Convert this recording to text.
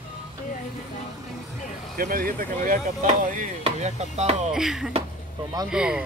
Sí, ahí está. ¿Qué me dijiste que me había captado ahí? Me había captado tomando.